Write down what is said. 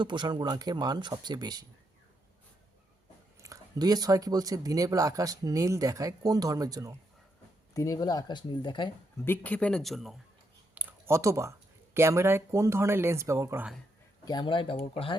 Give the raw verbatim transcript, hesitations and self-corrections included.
প্রসারণ গুণাঙ্কের মান সবচেয়ে বেশি। দুইয়ের ছয় কি বলছে? দিনের বেলা আকাশ নীল দেখায় কোন ধর্মের জন্য? দিনের বেলা আকাশ নীল দেখায় বিক্ষেপণের জন্য। অথবা ক্যামেরায় কোন ধরনের লেন্স ব্যবহার করা হয়? ক্যামেরায় ব্যবহার করা হয়।